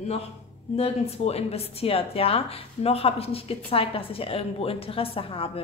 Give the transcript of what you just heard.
Noch nirgendwo investiert, ja. Noch habe ich nicht gezeigt, dass ich irgendwo Interesse habe.